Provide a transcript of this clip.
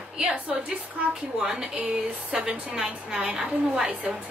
Yeah, so this khaki one is 17.99. I don't know why it's 17.